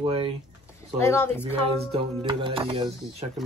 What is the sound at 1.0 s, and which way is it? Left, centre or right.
Speech, centre.